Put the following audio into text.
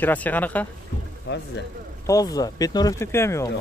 Краска qanaqa? Toza. Toza. Пятно ham yo'qmi?